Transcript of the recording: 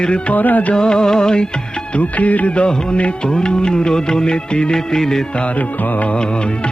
পরাজয়, দুঃখের দহনে করুণ রোদনে তিলে তিলে তার ক্ষয়।